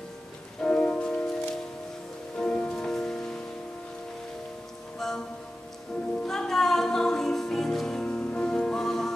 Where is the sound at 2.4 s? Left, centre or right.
Centre.